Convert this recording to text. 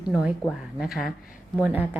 น้อยกว่านะคะ มวลอากาศ